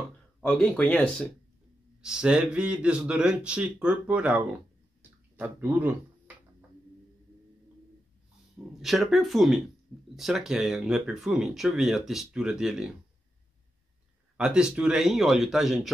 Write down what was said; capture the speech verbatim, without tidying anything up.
Alguém conhece? Seve desodorante corporal. Tá duro. Cheira perfume. Será que é, não é perfume? Deixa eu ver a textura dele. A textura é em óleo, tá, gente?